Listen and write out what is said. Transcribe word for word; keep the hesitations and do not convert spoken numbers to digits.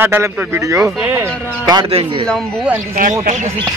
Dahlem तो video काट देंगे। Lambu and this Motu, this is.